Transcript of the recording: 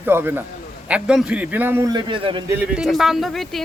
হবে না, একদম ফ্রি, বিনামূল্যে পেয়ে যাবেন ডেলিভারি। তিন বান্ধবী, তিন।